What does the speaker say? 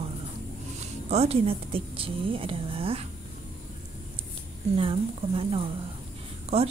Koordinat titik C adalah 6,0.